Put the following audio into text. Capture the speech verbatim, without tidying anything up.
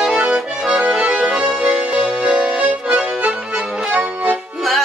На